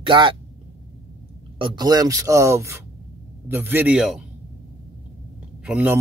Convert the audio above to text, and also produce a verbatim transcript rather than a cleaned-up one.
Got a glimpse of the video from the